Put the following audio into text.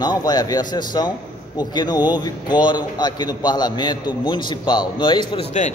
Não vai haver a sessão porque não houve quórum aqui no Parlamento Municipal. Não é isso, presidente?